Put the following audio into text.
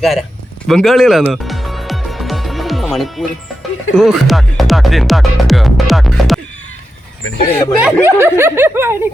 ബംഗാളികളാണോ? Manipur. ഓ.